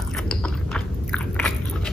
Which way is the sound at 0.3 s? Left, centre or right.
Centre.